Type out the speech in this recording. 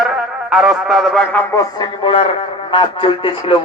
আর ওস্তাদ বাঘাম্বর সিং বোড়ার নাচ চলতেছিল।